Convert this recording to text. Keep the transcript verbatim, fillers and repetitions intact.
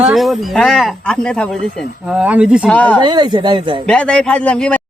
হ্যাঁ, আপনি থাপড় দিছেন। আমি দিছি। হ্যাঁ। যাই লাইছে ডাইরেক্ট যাই। বেদাই ফাজলাম কি।